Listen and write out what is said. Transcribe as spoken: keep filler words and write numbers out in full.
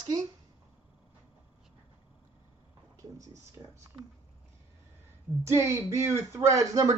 Mackenzie Skapski. Debut threads number